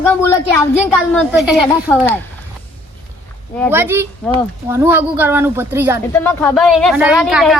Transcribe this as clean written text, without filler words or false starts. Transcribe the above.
બોલો કે આવજે ને કાલ મને તો પેડા ખવડાય. બુઆજી, હો. કોનું હગું કરવાનું ભત્રીજાનું? એ તો મને ખબર એને સલાહ અને કાકા.